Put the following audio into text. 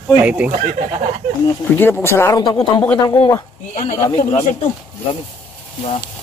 Fighting. Pwede na po sa larong tangkong, tambok tangkong ba? Iyan, ay to, to. Gurami. Ba.